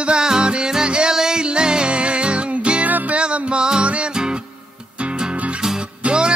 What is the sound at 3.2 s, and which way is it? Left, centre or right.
Music, right.